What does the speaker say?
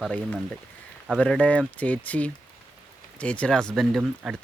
പറയുന്നുണ്ട്. അവരുടെ ചേച്ചിയുടെ ഹസ്ബൻഡും അടുത്ത.